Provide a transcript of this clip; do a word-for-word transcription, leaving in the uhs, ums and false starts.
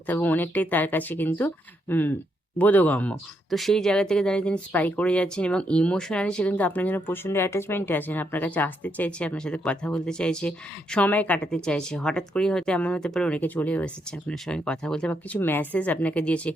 এবং অনেকটাই তার কাছে কিন্তু বোধগম্য। তো সেই জায়গা থেকে দাঁড়িয়ে তিনি স্পাই করে যাচ্ছেন এবং ইমোশনালি সে কিন্তু আপনার জন্য প্রচণ্ড অ্যাটাচমেন্টে আছেন, আপনার কাছে আসতে চাইছে, আপনার সাথে কথা বলতে চাইছে, সময় কাটাতে চাইছে। হঠাৎ করেই হয়তো এমন হতে পারে অনেকে চলেও এসেছে আপনার সঙ্গে কথা বলতে বা কিছু মেসেজ আপনাকে দিয়েছে।